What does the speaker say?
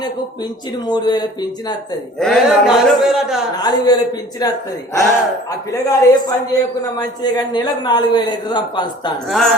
పింఛను 3000 పింఛను వత్తది, 4000 పింఛను వత్తది. ఆ పిల్లగాడు ఏ పని చేయకుండా మంచిదే కానీ నెలకు 4000 అయితే సంపాదిస్తాను.